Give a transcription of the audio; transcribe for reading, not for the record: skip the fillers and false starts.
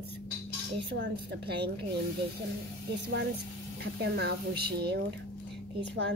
This one's the plain green. This one's Captain Marvel shield. This one.